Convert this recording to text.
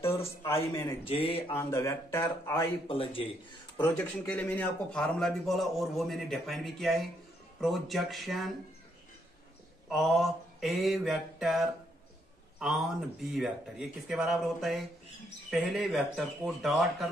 Vectors I minus j on the vector I plus j। Projection के लिए मैंने आपको फार्मूला भी बोला और वो मैंने डिफाइन भी किया है। Projection of a vector on B vector, ये किसके बराबर होता है? पहले वेक्टर को डॉट करना।